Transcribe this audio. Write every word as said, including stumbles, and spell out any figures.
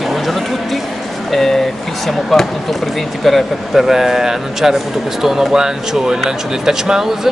Buongiorno a tutti, eh, qui siamo qua appunto presenti per, per, per annunciare appunto questo nuovo lancio, il lancio del Touch Mouse.